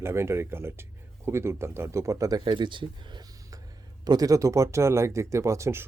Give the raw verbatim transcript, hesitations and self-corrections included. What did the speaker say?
Lavender এই কালারটি খুবই দুর্দান্ত। আর দোপাট্টা দেখাই দিচ্ছি, প্রতিটা দোপাট্টা লাইক দেখতে পাচ্ছেন।